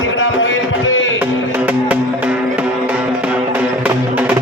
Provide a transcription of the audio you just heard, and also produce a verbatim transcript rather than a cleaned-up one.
तिकडा Mohit Patil.